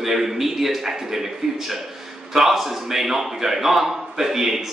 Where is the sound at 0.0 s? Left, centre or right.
Centre.